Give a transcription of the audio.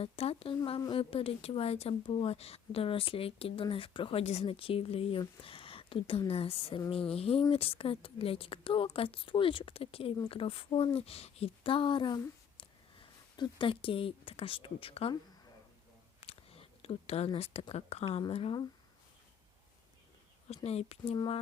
Тато з мамою передіваються, бо дорослі, які до нас приходять з ночівлею. Тут у нас міні-геймерська, тут для тіктока, стульчик такий, мікрофони, гітара. Тут така штучка. Тут у нас така камера. Можна її піднімати.